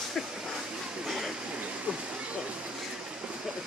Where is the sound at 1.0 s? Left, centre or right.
Centre.